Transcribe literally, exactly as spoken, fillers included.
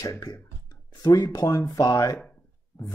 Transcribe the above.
Champion, three point five.